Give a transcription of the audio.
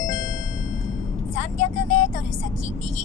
300メートル先、右。